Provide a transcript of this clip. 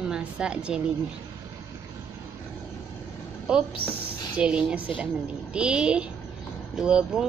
Masak jelinya. Ups, jelinya sudah mendidih. Dua.